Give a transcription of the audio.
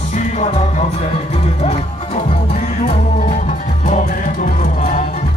Mochila na calça e tudo como um rio, correndo no mar.